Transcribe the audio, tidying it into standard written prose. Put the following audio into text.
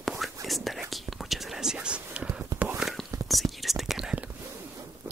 Por estar aquí, muchas gracias por seguir este canal.